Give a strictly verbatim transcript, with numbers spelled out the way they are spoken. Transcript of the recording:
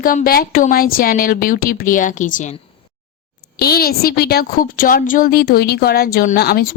Welcome back to my channel Beauty Priya Kitchen. এই রেসিপিটা খুব চটজলদি তৈরি করার জন্য আমি।